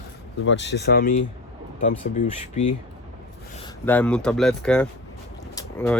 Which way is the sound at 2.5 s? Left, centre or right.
Left.